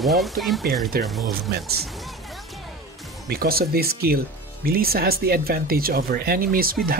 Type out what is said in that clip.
Wall to impair their movements. Because of this skill, Melissa has the advantage over enemies with